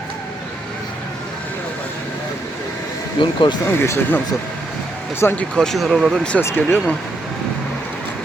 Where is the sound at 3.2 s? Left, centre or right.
Left.